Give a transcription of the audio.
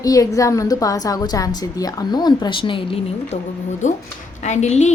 ಈ ಎಕ್ಸಾಮ್ ನಂದು ಪಾಸ್ ಆಗೋ ಚಾನ್ಸ್ ಇದೆಯಾ ಅನ್ನೋ ಒಂದು ಪ್ರಶ್ನೆ ಇಲ್ಲಿ ನೀವು ತೊಗೋಬಹುದು. ಆ್ಯಂಡ್ ಇಲ್ಲಿ.